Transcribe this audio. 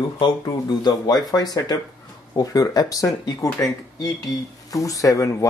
How to do the Wi-Fi setup of your Epson EcoTank ET-271